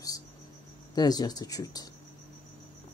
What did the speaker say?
That is just the truth.